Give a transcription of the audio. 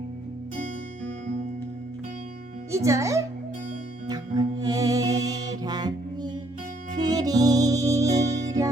2절 동그라미 그리려.